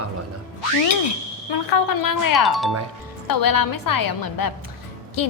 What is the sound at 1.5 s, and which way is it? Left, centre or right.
Speech, left.